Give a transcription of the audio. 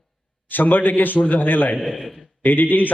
100% shoot झालेला आहे. Editing.